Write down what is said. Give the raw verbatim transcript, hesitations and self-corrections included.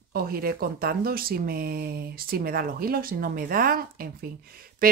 Os iré contando si me, si me dan los hilos, si no me dan, en fin. Pero